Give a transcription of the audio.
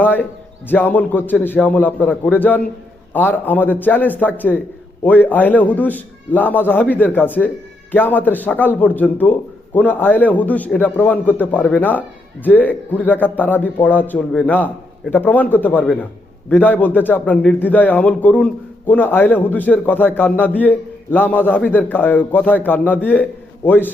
যে আমল করছেন সে আমল আপনারা করে যান। আর আমাদের চ্যালেঞ্জ থাকছে ওই আহলে হুদুস লামাজাহাবিদের কাছে, কেয়ামাতের সকাল পর্যন্ত কোনো আহলে হুদুস এটা প্রমাণ করতে পারবে না যে 20 রাকাত তারাবি পড়া চলবে না, এটা প্রমাণ করতে পারবে না। বিদায় বলতে চাই, আপনার নির্দ্বিধায় আমল করুন, কোনো আহলে হুদুসের কথায় কান্না দিয়ে, লামাজাহাবিদের কথায় কান্না দিয়ে ওই।